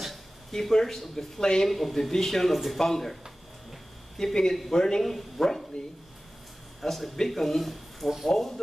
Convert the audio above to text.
Keepers of the flame of the vision of the founder, keeping it burning brightly as a beacon for all.